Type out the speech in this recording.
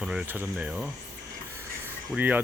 을 찾았네요. 우리.